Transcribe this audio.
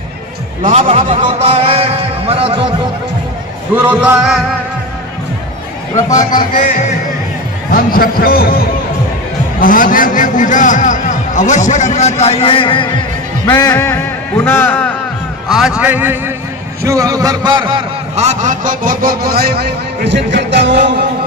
लाभ अर्जित होता है, हमारा दुख दूर होता है। कृपा करके हम सबको महादेव की पूजा अवश्य करना चाहिए। मैं पुनः आज के इस शुभ अवसर पर आप सबको बहुत बहुत बधाई प्रेषित करता हूँ।